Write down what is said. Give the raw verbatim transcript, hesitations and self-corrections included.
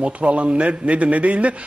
Motor alanı ne, nedir ne değildir.